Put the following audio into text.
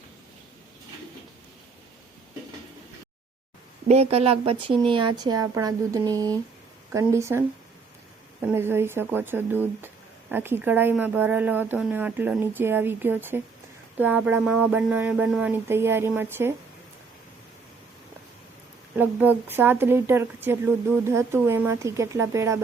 2 કલાક પછીની આ છે આપણા દૂધની કન્ડિશન. તમે જોઈ શકો છો, દૂધ આખી કઢાઈમાં ભરેલો હતો અને આટલો નીચે આવી ગયો છે. તો આપણા માવા બનવાની તૈયારીમાં છે. લગભગ 7 લીટર જેટલું દૂધ હતું, એમાંથી કેટલા પેડા.